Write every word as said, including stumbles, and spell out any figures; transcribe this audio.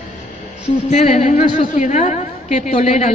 Sucede en una sociedad que tolera.